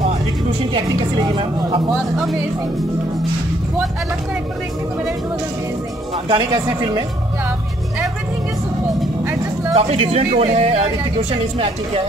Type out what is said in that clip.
Hrithik Roshan की acting कैसी लगी मैम आपको? बहुत अमेजिंग, बहुत अलग कैरेक्टर देखने को मिला। It was amazing. गाने कैसे हैं फिल्म में? Yeah, everything is super. I just love. काफी डिफरेंट रोल है, ऋतिक रोशन ने इसमें एक्टिंग किया है।